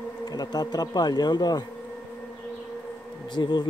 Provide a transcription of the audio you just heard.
Ela tá atrapalhando o desenvolvimento.